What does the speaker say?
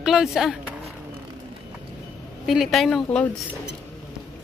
Clothes ah. Pili tayo ng clothes.